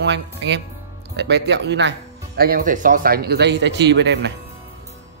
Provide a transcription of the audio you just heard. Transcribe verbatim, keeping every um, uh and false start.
Anh anh em? Đấy, bé tẹo như này. Anh em có thể so sánh những cái dây Hitachi bên em này.